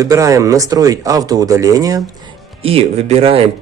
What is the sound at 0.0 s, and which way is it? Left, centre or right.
Speech, centre.